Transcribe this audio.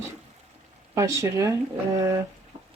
Aşırı.